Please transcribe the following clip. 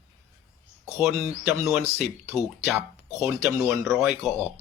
คนจำนวน10ถูกจับ คนจำนวน100ก็ออก